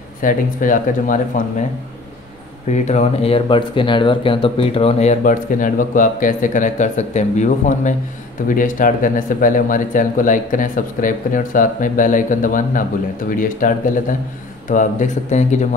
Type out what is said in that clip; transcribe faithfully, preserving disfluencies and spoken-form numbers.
Settings पे जाकर जो हमारे फ़ोन में पीट्रॉन एयरबड्स के नेटवर्क हैं, तो पीट्रॉन एयरबड्स के नेटवर्क को आप कैसे कनेक्ट कर सकते हैं वीवो फ़ोन में। तो वीडियो स्टार्ट करने से पहले हमारे चैनल को लाइक करें, सब्सक्राइब करें और साथ में बेल आइकन दबाना ना भूलें। तो वीडियो स्टार्ट कर लेते हैं। तो आप देख सकते हैं कि जो।